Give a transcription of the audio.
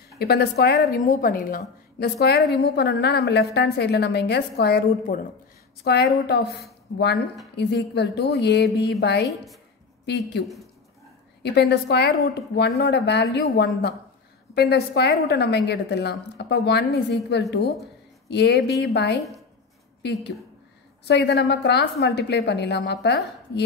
இப்போ இந்த ஸ்கொயரை ரிமூவ் பண்ணிடலாம். இந்த ஸ்கொயரை ரிமூவ் பண்ணணும்னா நம்ம லெஃப்ட் ஹேண்ட் சைடில் நம்ம இங்கே ஸ்கொயர் ரூட் போடணும். Square root of 1 is equal to AB by PQ. இப்போ இந்த ஸ்கொயர் ரூட் ஒன்னோட வேல்யூ ஒன் தான். இப்போ இந்த ஸ்கொயர் ரூட்டை நம்ம இங்கே எடுத்துடலாம். அப்போ 1 is equal to AB by PQ. So இதை நம்ம கிராஸ் மல்டிப்ளை பண்ணிடலாம். அப்போ.